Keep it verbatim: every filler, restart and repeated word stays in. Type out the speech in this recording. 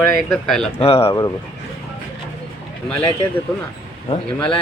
गोळ्या एकदाच खायला लागतात. हां हां बरोबर. हिमालयाच्या देतो ना. हां? हिमालय.